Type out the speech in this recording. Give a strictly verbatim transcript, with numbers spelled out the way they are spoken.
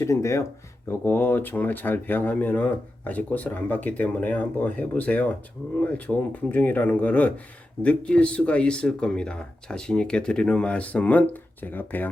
인데요. 요거 정말 잘 배양하면은 아직 꽃을 안 봤기 때문에 한번 해보세요. 정말 좋은 품종이라는 거를 느낄 수가 있을 겁니다. 자신 있게 드리는 말씀은 제가 배양.